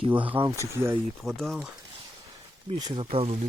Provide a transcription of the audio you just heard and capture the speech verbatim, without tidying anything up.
Кілограмчик я її продав. Більше, напевно, не.